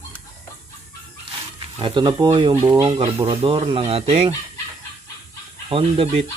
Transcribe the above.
Ito na po yung buong karburador ng ating Honda Beat.